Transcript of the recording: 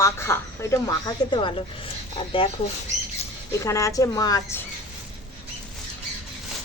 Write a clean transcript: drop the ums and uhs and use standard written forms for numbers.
মাখা, ওইটা মাখা খেতে ভালো। আর দেখো এখানে আছে মাছ।